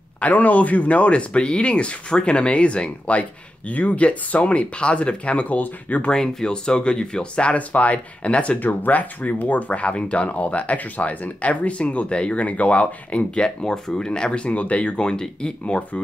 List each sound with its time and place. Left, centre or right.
0.2 s speech: left
6.1 s speech: centre
7.5 s speech: left
8.5 s speech: left